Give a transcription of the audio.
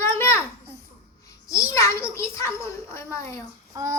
그러면 2 나누기 3은 얼마예요?